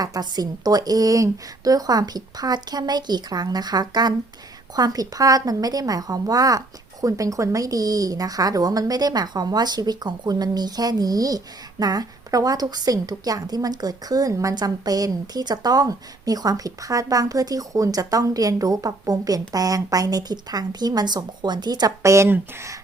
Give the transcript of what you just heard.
ตัดสินตัวเองด้วยความผิดพลาดแค่ไม่กี่ครั้งนะคะ ความผิดพลาดมันไม่ได้หมายความว่าคุณเป็นคนไม่ดีนะคะ หรือว่ามันไม่ได้หมายความว่าชีวิตของคุณมันมีแค่นี้นะ เพราะว่าทุกสิ่งทุกอย่างที่มันเกิดขึ้น มันจำเป็นที่จะต้องมีความผิดพลาดบ้างเพื่อที่คุณจะต้องเรียนรู้ปรับปรุงเปลี่ยนแปลงไปในทิศทางที่มันสมควรที่จะเป็น